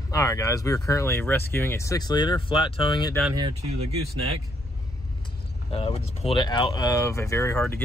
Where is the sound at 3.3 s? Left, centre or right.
Centre.